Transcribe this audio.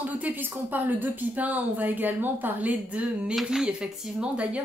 Douter, puisqu'on parle de Pippin, on va également parler de Merry, effectivement. D'ailleurs,